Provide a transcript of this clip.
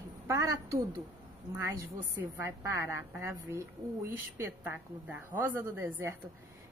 Para tudo, mas você vai parar para ver o espetáculo da Rosa do Deserto.